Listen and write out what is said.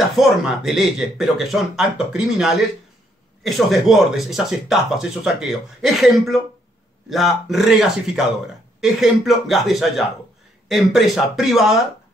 Forma de leyes, pero que son actos criminales, esos desbordes, esas estafas, esos saqueos. Ejemplo, la regasificadora. Ejemplo, Gas de Sayago. Empresa privada.